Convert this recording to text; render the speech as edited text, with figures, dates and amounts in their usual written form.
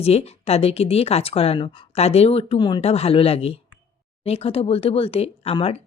যে তাদেরকে দিয়ে কাজ করানো, তাদেরও একটু মনটা ভালো লাগে। অনেক কথা বলতে বলতে আমার।